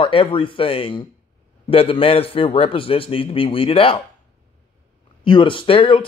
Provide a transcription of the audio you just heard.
Everything that the manosphere represents needs to be weeded out. You are the stereotype.